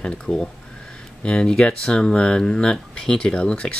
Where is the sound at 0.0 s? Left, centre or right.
Centre.